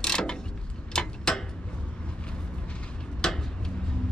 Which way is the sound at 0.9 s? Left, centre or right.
Centre.